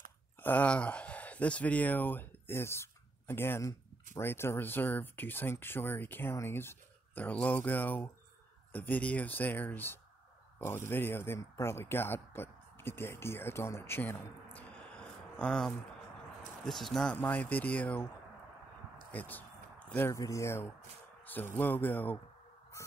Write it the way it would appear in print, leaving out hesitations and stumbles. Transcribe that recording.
This video is, again, rights are reserved to Sanctuary Counties, their logo, the video's theirs. Well, the video they probably got, but you get the idea, it's on their channel. This is not my video, it's their video, so logo,